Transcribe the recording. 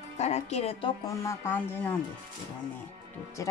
から切るとこんな感じなんですけどね、どちら